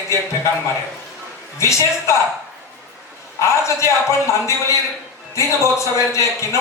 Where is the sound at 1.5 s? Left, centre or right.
Left.